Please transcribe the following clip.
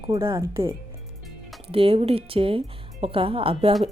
కూడా అంతే. దేవుడిచ్చే ఒక.